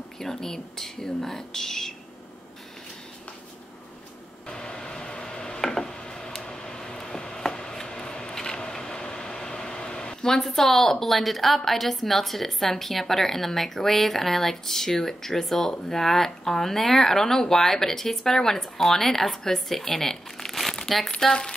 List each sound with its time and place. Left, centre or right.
0.2 s speech: centre
4.5 s a sound: centre
10.4 s a woman's voice: centre